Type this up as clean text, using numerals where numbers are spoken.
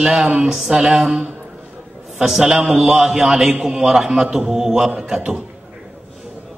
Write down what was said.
Salam, salam. Fasalamullahi alaikum wa rahmatuhu wa barakatuh.